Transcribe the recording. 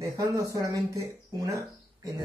Dejando solamente una en el